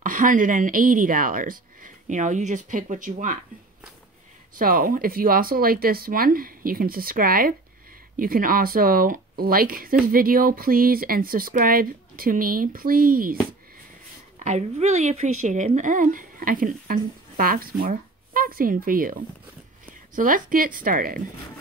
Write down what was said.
$180. You know, you just pick what you want. So, if you also like this one, you can subscribe. You can also like this video, please, and subscribe to me, please. I really appreciate it. And then I can unbox more boxing for you. So let's get started.